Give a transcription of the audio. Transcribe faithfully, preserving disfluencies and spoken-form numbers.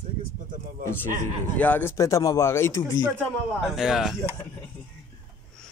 Yeah, ke sephetha mabaka A to B. Yeah.